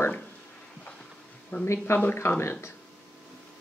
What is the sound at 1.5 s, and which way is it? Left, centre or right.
Speech, left.